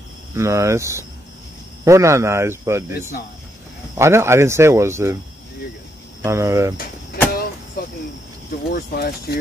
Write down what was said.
Nice. Well, not nice, but it's not. I know. I didn't say it was, dude. You're good. I know that. No, fucking divorced last year.